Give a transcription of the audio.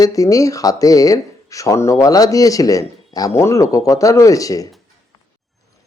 তিনি হাতের স্বর্ণবালা দিয়েছিলেন, এমন লোককথা রয়েছে।